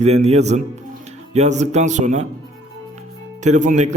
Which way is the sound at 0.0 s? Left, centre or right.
Right.